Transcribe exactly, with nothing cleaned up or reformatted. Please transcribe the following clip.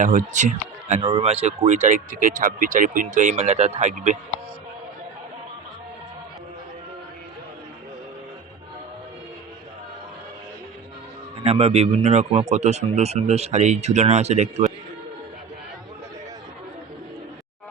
হচ্ছে। জানুয়ারি মাসের কুড়ি তারিখ থেকে ছাব্বিশ তারিখ পর্যন্ত এই মেলাটা থাকবে। এখানে আমরা বিভিন্ন রকমের কত সুন্দর সুন্দর শাড়ি ঝুলানো আছে দেখতে।